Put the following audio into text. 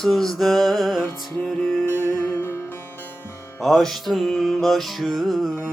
Dertleri açtın başıma.